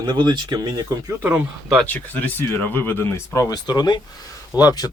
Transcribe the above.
Невеличким міні-комп'ютером. Датчик з ресівера виведений з правої сторони. Лапчата.